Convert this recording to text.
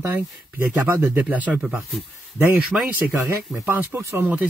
Puis d'être capable de te déplacer un peu partout. D'un chemin, c'est correct, mais pense pas que tu vas monter.